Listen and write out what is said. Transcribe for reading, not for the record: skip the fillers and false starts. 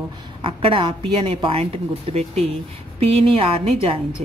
అక్కడ పి అనే పాయింట్ని గుర్తుపెట్టి పీని ఆర్ని జాయిన్ చేయాలి.